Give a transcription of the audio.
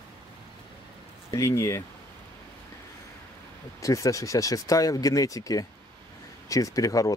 Линия 366 в генетике через перегородку.